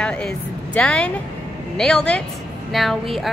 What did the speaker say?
Is done. Nailed it. Now we are.